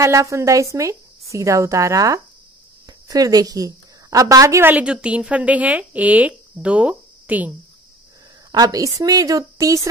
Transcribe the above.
पहला फंदा इसमें सीधा उतारा। फिर देखिए अब आगे वाले जो 3 फंदे हैं, 1 2 3, अब इसमें जो तीसरा